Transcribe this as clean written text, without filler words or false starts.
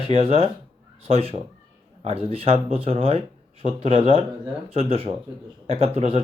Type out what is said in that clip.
80,600। আর যদি 7 বছর হয় 70,1400, 71,000।